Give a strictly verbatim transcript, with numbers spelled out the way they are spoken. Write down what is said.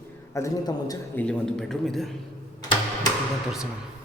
ಅದಕ್ಕಿಂತ ಮುಂಚೆ ಇಲ್ಲಿ ಒಂದು ಬೆಡ್ರೂಮ್ ಇದೆ, ಈಗ ತೋರಿಸೋಣ.